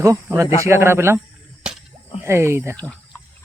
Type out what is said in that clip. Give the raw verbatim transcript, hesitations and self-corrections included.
দেখো আমরা দেশি কাঁকড়া পেলাম, এই দেখো।